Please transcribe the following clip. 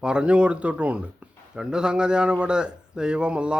പറഞ്ഞു കൊടുത്തിട്ടുമുണ്ട്. രണ്ട് സംഗതിയാണ് ഇവിടെ ദൈവം.